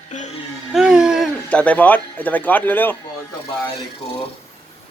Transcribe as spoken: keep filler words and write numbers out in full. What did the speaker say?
จัดไปบอสจัดไปก๊อตเร็ว บอสบายเลยกู